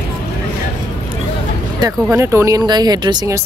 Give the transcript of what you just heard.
দেখো ওখানে Toni and Guy hair dressing এর।